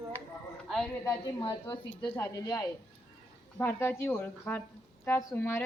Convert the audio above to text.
आयुर्वेदाचे महत्त्व सिद्ध झालेले आहे. भारताची ओळख. भारतात सुमारे.